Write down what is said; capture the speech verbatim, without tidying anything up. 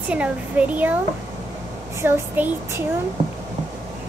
In a video, so stay tuned.